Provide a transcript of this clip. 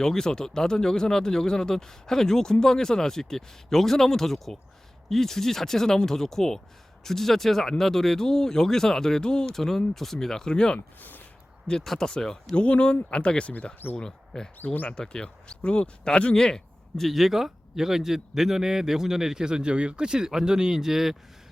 여기서 나든 여기서 나든 여기서 나든 하여간 요 근방에서 날 수 있게, 여기서 나면 더 좋고 이 주지 자체에서 나면 더 좋고 주지 자체에서 안 나더라도 여기서 나더라도 저는 좋습니다. 그러면 이제 다 땄어요. 요거는 안 따겠습니다. 요거는, 예, 요거는 안 딸게요. 그리고 나중에 이제 얘가 이제 내년에 내후년에 이렇게 해서 이제 여기가 끝이 완전히 이제